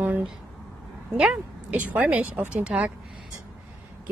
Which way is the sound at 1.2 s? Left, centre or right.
Centre.